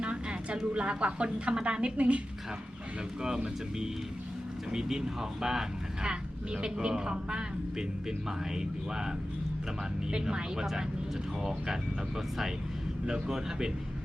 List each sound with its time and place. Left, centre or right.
0.0 s a sound: right
0.7 s speech: right
3.2 s speech: centre